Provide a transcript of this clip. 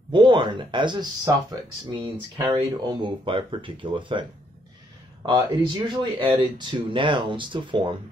Borne as a suffix means carried or moved by a particular thing. It is usually added to nouns to form